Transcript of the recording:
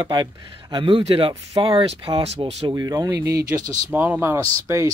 I moved it up far as possible so we would only need just a small amount of space.